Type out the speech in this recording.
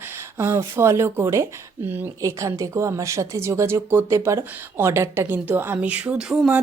Follow করে এখান থেকেও আমার সাথে যোগাযোগ করতে পারো। অর্ডারটা কিন্তু আমি শুধুমাত্র।